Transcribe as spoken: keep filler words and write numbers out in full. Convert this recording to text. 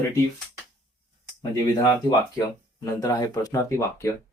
म्हणजे विधानार्थी वाक्य, नंतर आहे प्रश्नार्थी वाक्य.